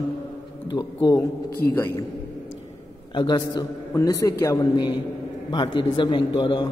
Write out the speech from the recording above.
को की गई। अगस्त 1951 में भारतीय रिजर्व बैंक द्वारा।